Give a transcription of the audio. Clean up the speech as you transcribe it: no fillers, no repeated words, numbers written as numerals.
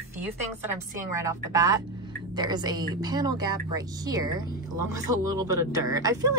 Few things that I'm seeing right off the bat. There is a panel gap right here, along with a little bit of dirt. I feel